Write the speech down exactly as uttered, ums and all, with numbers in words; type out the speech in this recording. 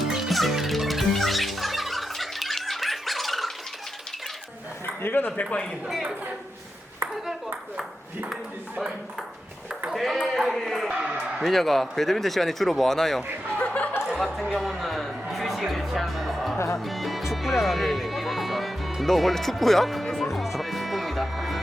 이거는 백방 이긴다. 민혁아, 배드민턴 시간에 주로 뭐 하나요? 저 같은 경우는 휴식을 취하면서 축구야 나는. 너 원래 축구야? 네, 축구입니다.